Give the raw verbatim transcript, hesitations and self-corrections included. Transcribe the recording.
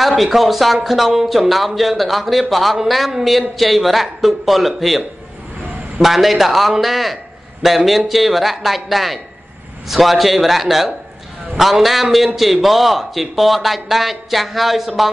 ភិក្ខុសង្ឃក្នុងចំណោមយើងទាំងអស់គ្នា ព្រះអង្គណាមានចីវរៈទុពលភាព បានន័យថាអង្គណាដែលមានចីវរៈដាច់ដាច់ ស្គាល់ចីវរៈនៅ? អង្គណាមានចីវរចីពរដាច់ដាច់ ចាស់ហើយស្បង់។